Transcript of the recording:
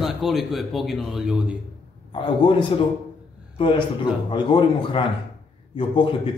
Zna koliko je poginulo ljudi. Ali govorim sad o, to je nešto drugo, ali govorim o hrani i o pohlepi.